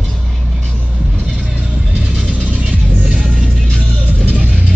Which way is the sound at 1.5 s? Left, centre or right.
Right.